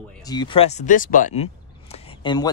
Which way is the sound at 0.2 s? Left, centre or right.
Centre.